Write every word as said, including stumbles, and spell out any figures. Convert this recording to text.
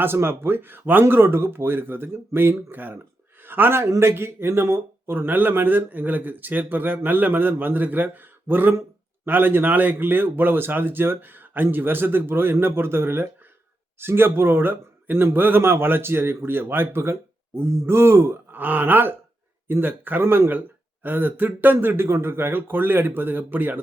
நாசமாக போய் வங்குரோட்டுக்கு போயிருக்கிறதுக்கு மெயின் காரணம். ஆனால் இன்றைக்கு என்னமோ ஒரு நல்ல மனிதன் எங்களுக்கு செயற்படுறார், நல்ல மனிதன் வந்திருக்கிறார். வெறும் நாலஞ்சு நாளைக்குள்ளேயே இவ்வளவு சாதிச்சவர் அஞ்சு வருஷத்துக்கு பிறகு என்னை பொறுத்தவரையில் சிங்கப்பூரோட இன்னும் வேகமாக வளர்ச்சி அடையக்கூடிய வாய்ப்புகள் உண்டு. ஆனால் இந்த கர்மங்கள், அதாவது திட்டம் தீட்டிக் கொண்டிருக்கிறார்கள் கொள்ளை அடிப்பது எப்படி.